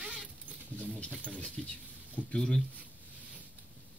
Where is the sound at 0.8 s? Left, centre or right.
Left.